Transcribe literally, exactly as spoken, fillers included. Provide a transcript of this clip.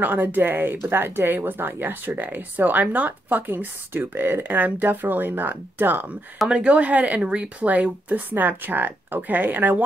On a day, but that day was not yesterday. So I'm not fucking stupid, and I'm definitely not dumb. I'm gonna go ahead and replay the Snapchat, okay? And I want